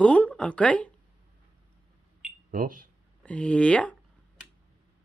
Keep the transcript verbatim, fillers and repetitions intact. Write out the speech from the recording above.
Groen, oké. Roze. Ja.